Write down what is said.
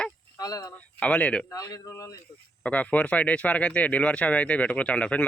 కాలేదన్న. అవ్వలేదు. 4-5 రోజులలో. ఒక 4-5 డేస్ వరకు అయితే డెలివరీ సమయం అయితే పెట్టుకోవచ్చు అంట ఫ్రెండ్స్.